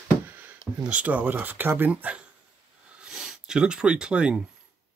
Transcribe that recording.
In the starboard aft cabin. She looks pretty clean.